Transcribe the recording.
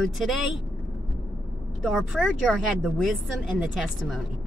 Today, our prayer jar had the wisdom and the testimony.